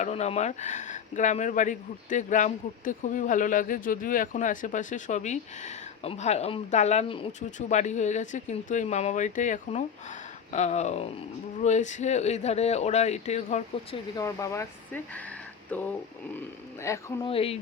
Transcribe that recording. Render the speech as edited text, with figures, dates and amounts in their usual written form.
কারণ আমার গ্রামের বাড়ি ঘুরতে, গ্রাম ঘুরতে খুবই ভালো লাগে। যদিও এখন আশেপাশে সবই দালান উঁচু উঁচু বাড়ি হয়ে গেছে, কিন্তু এই মামা বাড়িটাই এখনও রয়েছে। এই ধারে ওরা ইটের ঘর করছে, এদিকে আমার বাবা আসছে। তো এখনও এই।